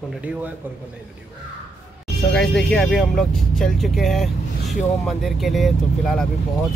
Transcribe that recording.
कौन रेडी हुआ है, कौन कौन नहीं रेडी हुआ है। सो गाइस देखिए अभी हम लोग चल चुके हैं शिव मंदिर के लिए। तो फिलहाल अभी बहुत।